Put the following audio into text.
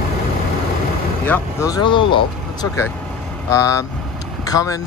Yep, those are a little low. That's okay. Cummins.